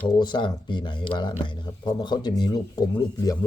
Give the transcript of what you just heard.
เขาสร้างปีไหนวาระไหนนะครับ เพราะมันเขาจะมีรูปกลมรูปเหลี่ยม